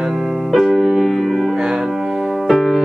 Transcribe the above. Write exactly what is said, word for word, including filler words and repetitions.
And two and.